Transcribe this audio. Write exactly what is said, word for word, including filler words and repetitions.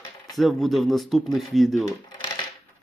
Це буде в наступних відео.